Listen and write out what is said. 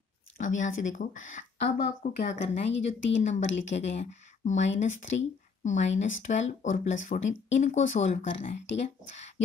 अब यहाँ से देखो, अब आपको क्या करना है, ये जो 3 नंबर लिखे गए हैं -3, -12 और +14, इनको सोल्व करना है, ठीक है।